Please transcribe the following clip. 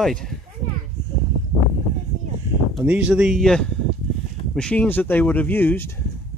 And these are the machines that they would have used.